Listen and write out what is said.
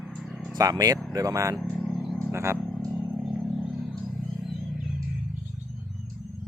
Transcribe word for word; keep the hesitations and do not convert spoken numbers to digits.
สามเมตรโดยประมาณ นะครับ